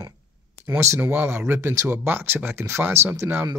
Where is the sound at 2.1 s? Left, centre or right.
Right.